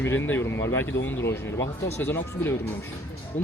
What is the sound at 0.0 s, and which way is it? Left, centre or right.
Speech, left.